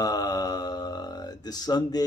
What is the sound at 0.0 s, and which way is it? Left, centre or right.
Mantra, centre.